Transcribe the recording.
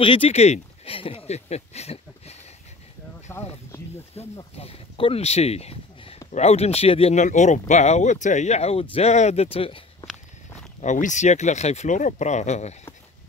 بغيتي كاين. راك عارف الجينات كاملة اختلطت. كل شيء. وعاود المشية ديالنا لأوروبا عاود حتى هي عاود زادت. 8 siècles اخاي في l'Europe راه.